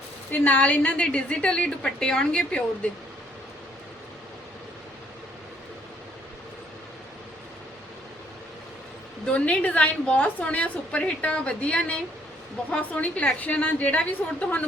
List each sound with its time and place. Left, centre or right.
0.3 s a woman's voice: left
9.2 s a woman's voice: centre